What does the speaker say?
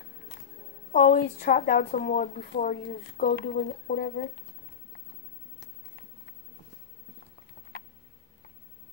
Always chop down some wood before you go doing whatever.